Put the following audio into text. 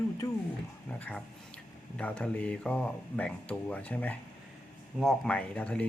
จู้นะครับ ดาวทะเลก็แบ่งตัวใช่ไหม งอกใหม่ดาวทะเล